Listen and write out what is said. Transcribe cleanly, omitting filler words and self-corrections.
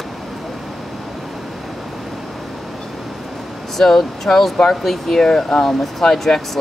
So Charles Barkley here with Clyde Drexler.